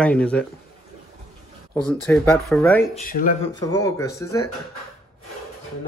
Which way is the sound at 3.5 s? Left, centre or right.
Centre.